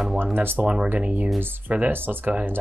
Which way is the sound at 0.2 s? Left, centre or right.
Right.